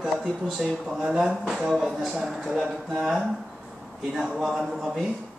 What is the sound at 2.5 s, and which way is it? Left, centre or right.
Speech, centre.